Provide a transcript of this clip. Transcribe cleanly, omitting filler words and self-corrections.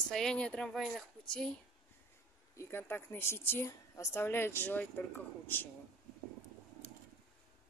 Состояние трамвайных путей и контактной сети оставляет желать только худшего.